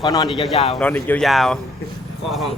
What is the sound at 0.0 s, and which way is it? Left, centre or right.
Speech, centre.